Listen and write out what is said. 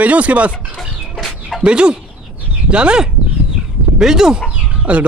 भेजूँ उसके पास? भेजूँ? जाना है? भेज दूँ? अच्छा।